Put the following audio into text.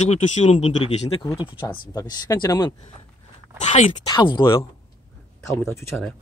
가죽을 또 씌우는 분들이 계신데 그것도 좋지 않습니다. 시간 지나면 다 이렇게 다 울어요. 다 옵니다. 좋지 않아요.